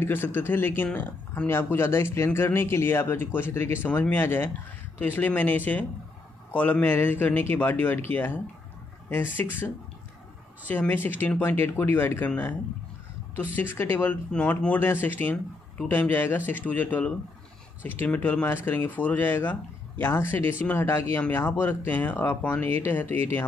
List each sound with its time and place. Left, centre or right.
0.0 s speech: left
10.7 s speech: left
13.6 s speech: left
14.3 s speech: centre